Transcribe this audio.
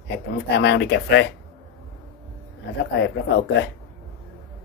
Hoặc chúng ta mang đi cà phê, rất là đẹp, rất là ok.